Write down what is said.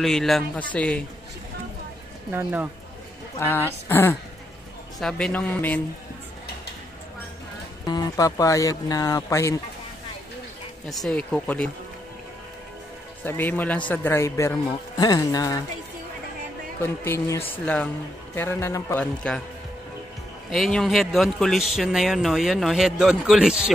Tuloy lang kasi no. Sabi nung men, papayag na kasi kukulit. Sabihin mo lang sa driver mo na continuous lang, pero na lang paan ka. Ayun yung head-on collision na yun, no? Yun, no? Head-on collision.